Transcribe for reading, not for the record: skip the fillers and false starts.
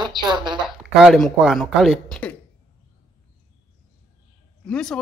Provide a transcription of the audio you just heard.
Kyogera. Kale mukwano, kale.